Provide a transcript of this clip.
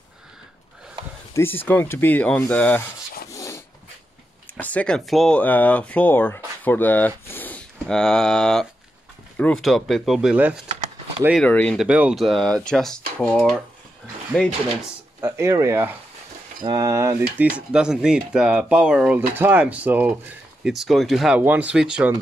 This is going to be on the second floor for the rooftop. It will be left later in the build just for maintenance area, and it doesn't need power all the time, so it's going to have one switch on.